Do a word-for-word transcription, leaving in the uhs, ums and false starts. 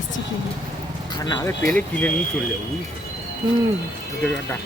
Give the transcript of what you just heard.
আর নাহলে পেলে কিনে নিয়ে চলে যাবো, বুঝলি? হুম। ওদের আর ডাক।